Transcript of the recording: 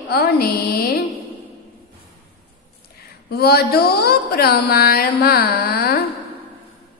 અને વધુ પ્રમાણમાં.